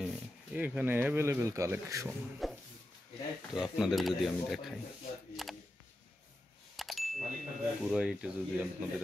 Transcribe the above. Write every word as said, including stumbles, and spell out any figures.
এখানে available collection. তো আপনাদের যদি আমি দেখাই পুরো এটা যদি আপনাদের।